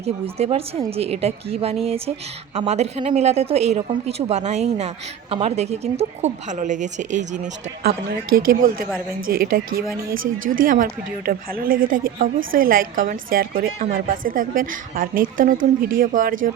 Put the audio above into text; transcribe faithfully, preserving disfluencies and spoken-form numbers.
দেখে বুঝতে পারছেন যে এটা কি বানিয়েছে? আমাদের এখানে মেলাতে তো এইরকম কিছু বানায়ই না। আমার দেখে কিন্তু খুব ভালো লেগেছে এই জিনিসটা। আপনারা কে কে বলতে পারবেন যে এটা কি বানিয়েছে? যদি আমার ভিডিওটা ভালো লেগে থাকে অবশ্যই like, comment, share করে আমার পাশে থাকবেন। আর নিত্য নতুন ভিডিও পাওয়ার জন্য।